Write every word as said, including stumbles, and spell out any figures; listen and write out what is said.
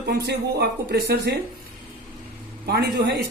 Pump से वो आपको प्रेशर से पानी जो है इस।